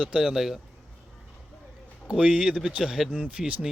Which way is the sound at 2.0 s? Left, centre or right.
Centre.